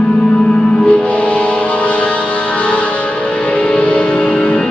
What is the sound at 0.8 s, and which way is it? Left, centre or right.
Music, left.